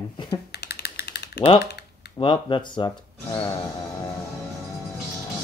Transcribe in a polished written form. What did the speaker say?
Well, that sucked.